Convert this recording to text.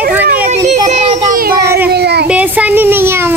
खाने का दिल कर रहा था पर बेसन ही नहीं है।